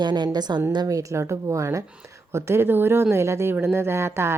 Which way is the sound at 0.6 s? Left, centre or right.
Right.